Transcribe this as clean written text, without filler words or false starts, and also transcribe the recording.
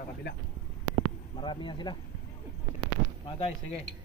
Kabila. Marami yan sila. Mga guys, sige.